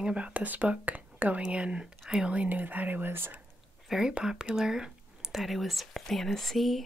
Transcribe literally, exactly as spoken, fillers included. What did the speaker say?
About this book going in. I only knew that it was very popular, that it was fantasy.